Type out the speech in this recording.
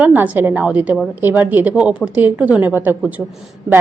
না চাইলে নাও দিতে পারো। এবার দিয়ে দেবো ওপর থেকে একটু ধনেপাতা কুচো।